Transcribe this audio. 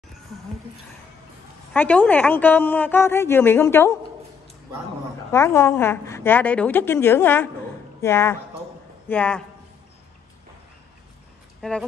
Hai chú này ăn cơm có thấy vừa miệng không chú? Quá ngon. Quá ngon hả? Dạ, đầy đủ chất dinh dưỡng hả? Dạ. Dạ. Đây là con.